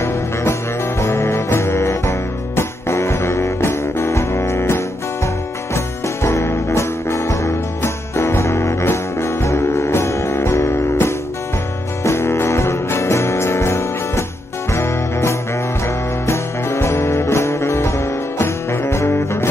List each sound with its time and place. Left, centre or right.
0.0 s music: left